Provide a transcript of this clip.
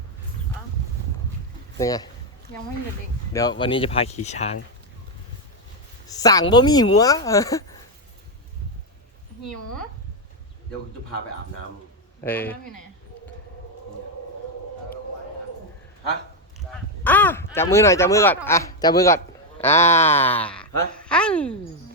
เป็นไง ยังไม่หยุดอีก เดี๋ยววันนี้จะพาขี่ช้าง สั่งบ่มีหัว หิว เดี๋ยวจะพาไปอาบน้ำ เออ น้ำอยู่ไหน ฮะ อ่ะจับมือหน่อยจับมือก่อนอ่ะจับมือก่อน ฮะ อ้าว